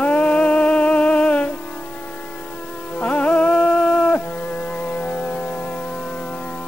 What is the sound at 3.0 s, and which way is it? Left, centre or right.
Music, left.